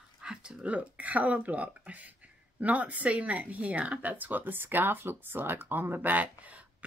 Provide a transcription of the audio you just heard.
I have to look, Colorblock. I've not seen that here. That's what the scarf looks like on the back.